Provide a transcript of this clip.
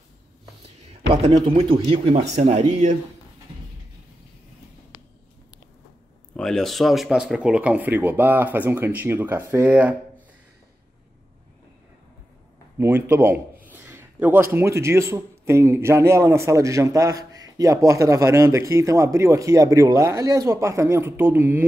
Apartamento muito rico em marcenaria. Olha só o espaço para colocar um frigobar, fazer um cantinho do café. Muito bom. Eu gosto muito disso. Tem janela na sala de jantar e a porta da varanda aqui. Então abriu aqui, abriu lá. Aliás, o apartamento todo